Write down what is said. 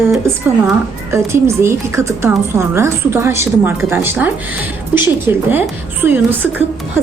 Ispanağı temizleyip yıkadıktan sonra suda haşladım arkadaşlar. Bu şekilde suyunu sıkıp